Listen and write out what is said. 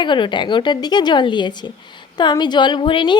11টার দিকে জল দিয়েছে। তো আমি জল ভরে নিয়ে।